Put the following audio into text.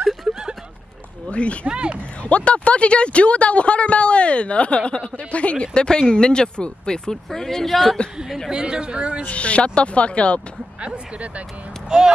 What the fuck did you guys do with that watermelon? They're playing Ninja Fruit. Wait, fruit? Fruit Ninja? Ninja Fruit is crazy. Shut the fuck up. I was good at that game.